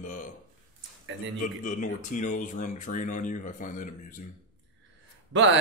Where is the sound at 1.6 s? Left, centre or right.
Left.